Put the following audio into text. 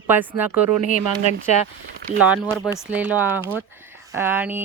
उपासना करून हेमांगणच्या लॉनवर बसलेलो आहोत आणि.